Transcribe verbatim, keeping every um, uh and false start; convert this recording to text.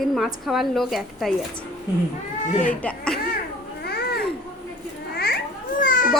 মাছ খাওয়ার লোক একটাই আছে, এইটা।